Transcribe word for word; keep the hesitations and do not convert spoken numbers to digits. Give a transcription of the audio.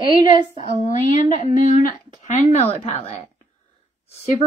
Adas Land Moon Ken Miller palette. Super.